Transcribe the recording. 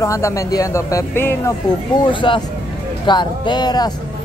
Andan vendiendo pepinos, pupusas, carteras.